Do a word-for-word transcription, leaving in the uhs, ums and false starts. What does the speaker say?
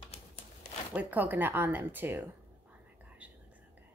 With coconut on them too. Oh my gosh, it looks so good.